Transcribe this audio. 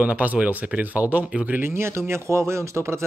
Он опозорился перед фолдом, и вы говорили, нет, у меня Huawei, он 100%